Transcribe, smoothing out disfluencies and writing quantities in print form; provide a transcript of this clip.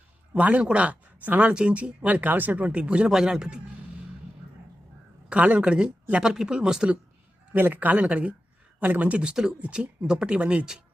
వాళ్ళని కూడా స్నానాలు చేయించి వారికి కావాల్సినటువంటి భోజన భోజనాలు పెట్టి కాళ్ళను కడిగి, లెపర్ పీపుల్ మస్తులు వీళ్ళకి కాళ్ళను కడిగి వాళ్ళకి మంచి దుస్తులు ఇచ్చి దుప్పటి ఇవన్నీ ఇచ్చి.